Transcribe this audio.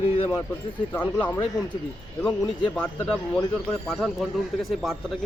মারফতে সেই ত্রাণগুলো আমরাই পৌঁছে দিই এবং উনি যে বার্তাটা মনিটর করে পাঠান কন্ট্রোল রুম থেকে, সেই বার্তাটা।